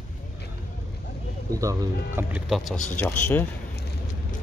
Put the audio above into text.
Бул дагы комплектациясы жакшы.